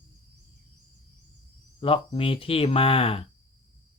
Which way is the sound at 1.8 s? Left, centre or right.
Left.